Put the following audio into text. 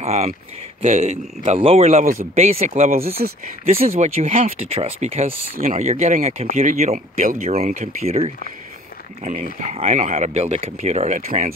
The lower levels, the basic levels, this is what you have to trust because, you know, you're getting a computer. You don't build your own computer. I mean, I know how to build a computer at a